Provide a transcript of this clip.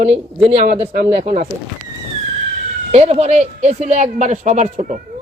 যিনি আমাদের সামনে এখন আছে। এরপরে এ ছিল একবারে সবার ছোট।